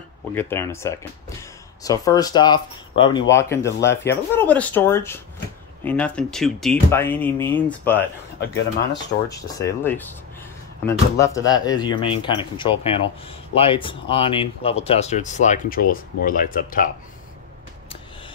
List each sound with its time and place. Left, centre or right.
0.3 s speech: centre; by 16.9 s left